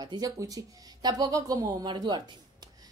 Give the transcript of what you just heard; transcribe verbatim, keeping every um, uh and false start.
Patricia Cucci, tampoco como Omar Duarte.